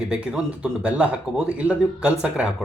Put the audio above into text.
ಬೇಕಿದ್ರೆ ಒಂದು ತುಂಡು ಬೆಲ್ಲ ಹಾಕ್ಕೋಬೋದು, ಇಲ್ಲ ನೀವು ಕಲ್ ಸಕ್ಕರೆ ಹಾಕೊಳ್ಳಿ.